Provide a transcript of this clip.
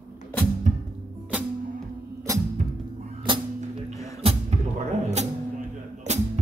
Ты по программе, да?